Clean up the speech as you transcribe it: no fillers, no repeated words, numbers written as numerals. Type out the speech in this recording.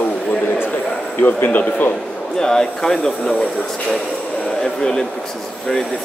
What do you expect? You have been there before. Yeah, I kind of know what to expect. Every Olympics is very different.